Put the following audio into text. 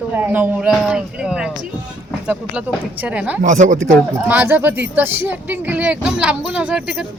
नवरा चा कुठला तो पिक्चर आहे ना? माझा पती करोडपती. माझा पती, तशी ॲक्टिंग केली आहे. एकदम लांबून असं वाटतं का.